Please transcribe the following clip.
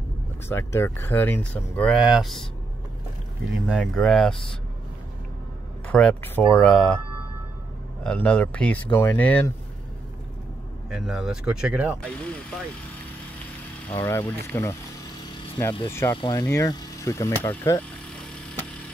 Looks like they're cutting some grass, getting that grass prepped for another piece going in. And let's go check it out. All right, we're just gonna snap this shock line here so we can make our cut.